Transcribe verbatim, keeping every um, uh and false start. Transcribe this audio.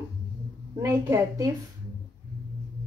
Negatif.